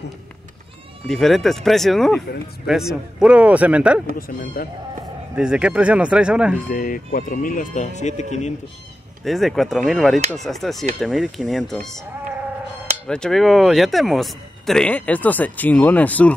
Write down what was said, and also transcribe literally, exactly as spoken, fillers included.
Diferentes precios, ¿no? Diferentes precios. Peso. ¿Puro semental? Puro semental. ¿Desde qué precio nos traes ahora? Desde cuatro mil hasta siete mil quinientos. Desde cuatro mil varitos hasta siete mil quinientos. Rancho amigo, ya te mostré estos chingones.